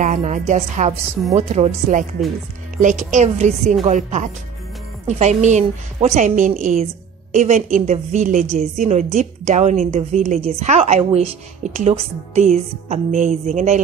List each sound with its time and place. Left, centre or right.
0.0 s a woman's voice: centre